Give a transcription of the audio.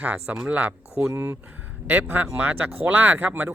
ค่ะสำหรับคุณ F ฮะมาจากโคราชครับมาดู